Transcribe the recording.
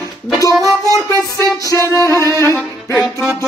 Două vorbe sincere pentru.